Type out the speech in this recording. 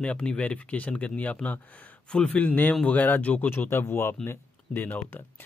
अपनी वेरिफिकेशन करनी है, अपना फुलफिल नेम वगैरह जो कुछ होता है वो आपने देना होता है।